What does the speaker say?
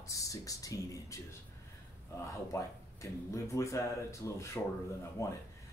16 inches. I hope I can live with that. It's a little shorter than I wanted.